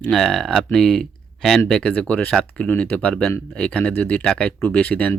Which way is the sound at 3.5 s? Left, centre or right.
Left.